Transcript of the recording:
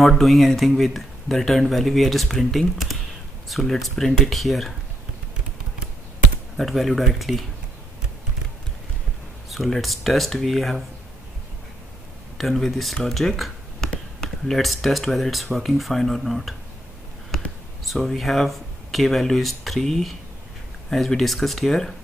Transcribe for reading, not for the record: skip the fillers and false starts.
Not doing anything with the return value, we are just printing. So let's print it here, that value directly. So let's test. We have done with this logic. Let's test whether it's working fine or not. So we have k value is 3 as we discussed here.